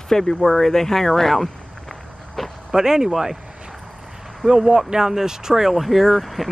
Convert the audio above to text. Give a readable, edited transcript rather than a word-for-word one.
February they hang around. But anyway, we'll walk down this trail here and